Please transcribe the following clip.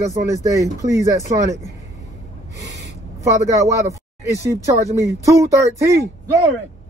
Us on this day, please, at Sonic. Father God, why the is she charging me $213? Glory.